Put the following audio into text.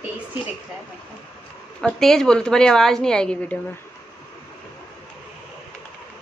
Tasty दिख रहा है मतलब। और तेज बोलो, तुम्हारी आवाज़ नहीं आएगी वीडियो में।